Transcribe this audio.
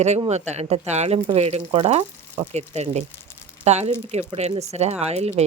తిరగమాత అంటే తాళింపు వేయడం కూడా ఒక ఎత్తండి. తాలింపుకి ఎప్పుడైనా సరే ఆయిల్.